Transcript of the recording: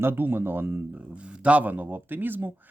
Надуманого, вдаваного оптимізму.